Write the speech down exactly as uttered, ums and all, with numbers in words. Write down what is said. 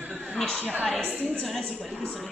Riesci a fare estinzione su quelli che sono i